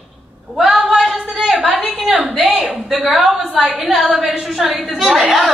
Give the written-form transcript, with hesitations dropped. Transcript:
Well, what yesterday by Nick and them, the girl was like in the elevator. She was trying to get this boy.